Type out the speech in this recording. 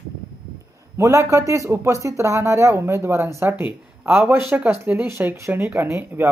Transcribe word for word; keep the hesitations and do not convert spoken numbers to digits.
मुलाखतीस उपस्थित राहणाऱ्या उमेदवारांसाठी आवश्यक असलेली शैक्षणिक आणि.